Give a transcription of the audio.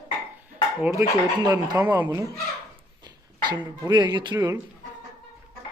Oradaki odunların tamamını şimdi buraya getiriyorum.